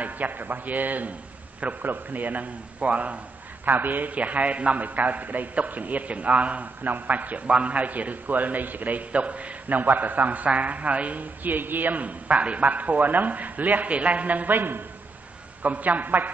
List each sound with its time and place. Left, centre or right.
0.0 s a man's voice: right
15.6 s a man's voice: right